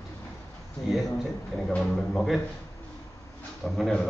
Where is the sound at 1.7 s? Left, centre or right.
Centre.